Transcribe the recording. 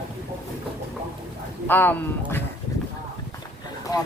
อ่อม